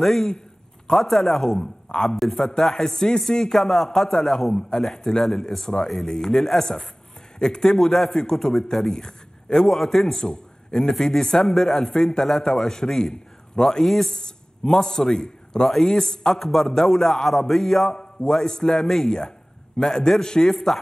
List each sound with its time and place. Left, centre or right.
0.0 s a man's voice: centre
2.0 s a man's voice: centre
14.2 s a man's voice: centre